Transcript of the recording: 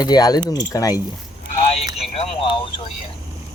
જે આલ્યું તું નીકળ આવી ગયા. હા, એક મિનિટ, હું આવું છું અહીંયા.